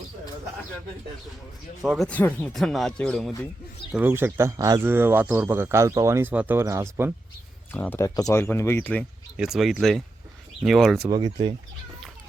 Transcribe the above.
स्वागत आहे मित्रांनो आजच्या व्हिडिओमध्ये. तर बघू शकता, आज वातावरण बघा, काल पवानीच वातावरण आहे आज पण. आता ट्रॅक्टरचं ऑइल पाणी बघितलंय, हेच बघितलंय, न्यू हॉलचं बघितलंय.